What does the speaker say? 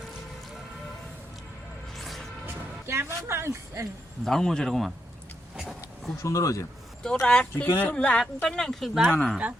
কেমন হয়েছে? দারুণ হয়েছে এরকম, খুব সুন্দর হয়েছে। তোর আর কিছু লাগবে নাকি? না না।